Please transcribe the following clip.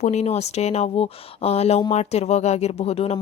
ಪುನಿನೂ ಅಷ್ಟೇ, ನಾವು ಲವ್ ಮಾಡ್ತಿರುವಾಗ ಆಗಿರಬಹುದು, ನಮ್ಮ.